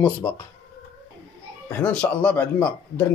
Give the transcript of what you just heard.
مسبق. هنا ان شاء الله بعد ما درنا.